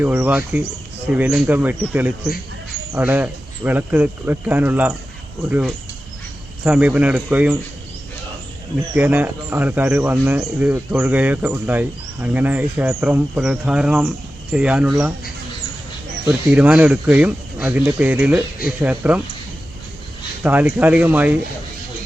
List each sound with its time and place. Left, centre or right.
0.0 s speech: centre
9.0 s speech: centre
16.2 s speech: centre
20.4 s speech: centre